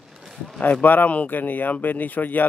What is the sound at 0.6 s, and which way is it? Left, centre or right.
Speech, left.